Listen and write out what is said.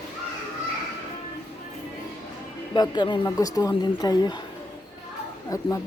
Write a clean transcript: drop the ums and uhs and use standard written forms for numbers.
Baka may magustuhan din tayo. At.